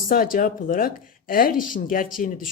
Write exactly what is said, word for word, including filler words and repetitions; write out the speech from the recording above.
Musa cevap olarak eğer işin gerçeğini